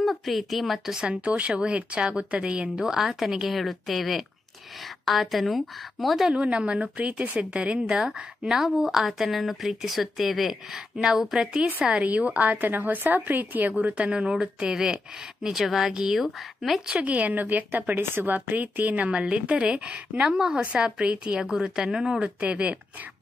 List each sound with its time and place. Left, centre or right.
0.0 s speech: centre
0.9 s speech: right
2.8 s a woman's voice: centre
3.4 s speech: centre
6.3 s speech: right
7.8 s a woman's voice: centre
12.0 s a woman's voice: right
13.7 s speech: right
14.7 s a woman's voice: centre
17.0 s a woman's voice: right
21.4 s speech: centre
22.2 s speech: right